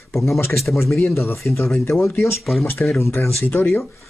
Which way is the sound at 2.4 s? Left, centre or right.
Centre.